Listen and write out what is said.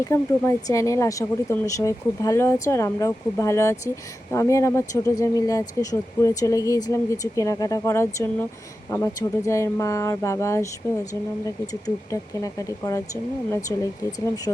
Welcome to my channel. আশা করি তোমরা সবাই খুব ভালো আছো আর আমরাও খুব ভালো আছি। তো আমি আর আমার ছোটো জা মিলে আজকে সোদপুরে চলে গিয়েছিলাম কিছু কেনাকাটা করার জন্য। আমার ছোটো জায়ের মা আর বাবা আসবে, ওই জন্য আমরা কিছু টুকটাক কেনাকাটি করার জন্য আমরা চলে গিয়েছিলাম।